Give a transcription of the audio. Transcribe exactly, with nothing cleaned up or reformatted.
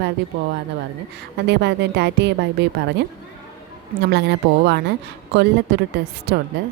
ഭാരതി പോവാമെന്ന് പറഞ്ഞ് വന്ദേ Bharati ടാറ്റയെ bye bye പറഞ്ഞ് നമ്മളങ്ങനെ പോവാണ്. കൊല്ലത്തൊരു ടെസ്റ്റുണ്ട്.